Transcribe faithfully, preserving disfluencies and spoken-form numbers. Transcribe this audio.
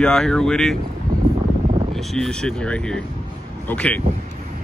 Out here with it, and she's just sitting right here. Okay.